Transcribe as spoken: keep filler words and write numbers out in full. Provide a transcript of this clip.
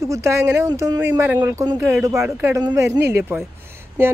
കുത്താൻ അങ്ങനെ ഒന്നും ഈ മരങ്ങൾക്കൊന്നും കേടുപാട് കേടൊന്നും വരുന്നില്ല ഇപ്പോൾ. ഞാൻ.